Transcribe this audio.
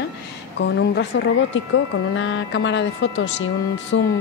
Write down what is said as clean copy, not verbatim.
Con un brazo robótico, con una cámara de fotos y un zoom.